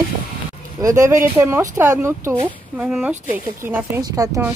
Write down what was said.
Eu deveria ter mostrado no tour, mas não mostrei, que aqui na frente de casa tem uma